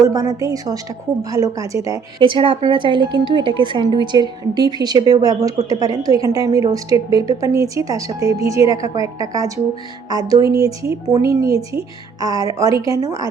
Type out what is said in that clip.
বানাতে এই সসটা খুব ভালো কাজে দেয়। এছাড়া আপনারা চাইলে কিন্তু এটাকে স্যান্ডউইচের ডিপ হিসেবেও ব্যবহার করতে পারেন। তো এখানটায় আমি roasted bell paper নিয়েছি, তার সাথে ভিজিয়ে রাখা কয়েকটা কাজু আর দই নিয়েছি, পনির নিয়েছি আর অরিগ্যানো আর